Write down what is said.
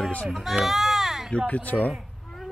알겠습니다. 예. 6피처.